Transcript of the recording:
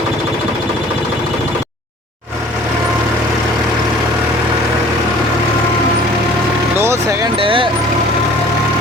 Low second.